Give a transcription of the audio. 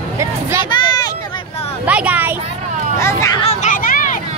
Let's say bye to my vlog. Bye, guys!